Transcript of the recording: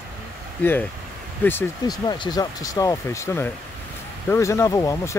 Yeah, this matches up to starfish, doesn't it? There is another one. What's the